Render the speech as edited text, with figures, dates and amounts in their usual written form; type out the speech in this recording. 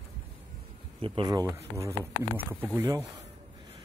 Я, пожалуй, уже тут немножко погулял.